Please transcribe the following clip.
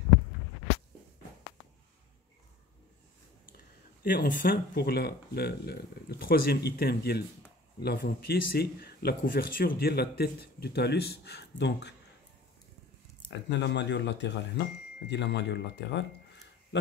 Et enfin, pour le troisième item ديال l'avant-pied, c'est la couverture ديال la tête du talus. Donc, عندنا la malléole latérale هنا، هذه la malléole latérale.